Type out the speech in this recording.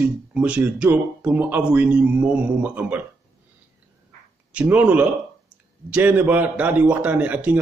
Monsieur Diop pour mu avouer ni moom moo ma ëmbal. Ci noonu la Dieynaba daal di waxtaanee ak ki nga.